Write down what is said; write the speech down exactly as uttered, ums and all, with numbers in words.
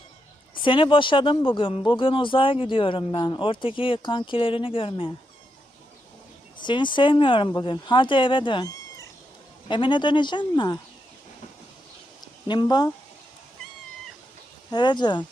Seni boşadım bugün. Bugün uzağa gidiyorum ben. Oradaki kankilerini görmeye. Seni sevmiyorum bugün. Hadi eve dön. Evine döneceksin mi? Nimba. Eve dön.